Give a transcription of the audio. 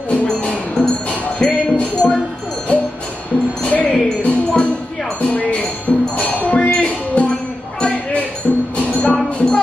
天官赐福，地官下水，水官解厄，南。